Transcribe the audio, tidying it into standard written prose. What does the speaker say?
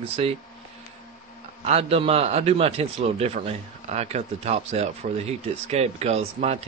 You can see, I do my tents a little differently. I cut the tops out for the heat to escape because my